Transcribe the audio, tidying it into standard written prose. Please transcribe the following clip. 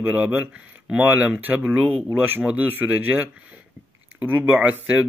Beraber malem teblu ulaşmadığı sürece rub'a.